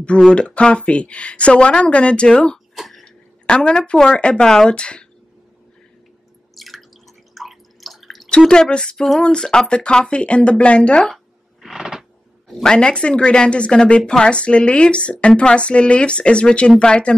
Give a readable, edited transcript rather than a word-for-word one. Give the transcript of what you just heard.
Brewed coffee. So what I'm going to do, I'm going to pour about 2 tablespoons of the coffee in the blender. My next ingredient is going to be parsley leaves, and parsley leaves is rich in vitamin.